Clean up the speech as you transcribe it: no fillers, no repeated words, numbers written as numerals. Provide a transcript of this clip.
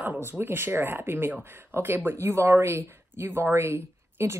We can share a Happy Meal. Okay, but you've already introduced.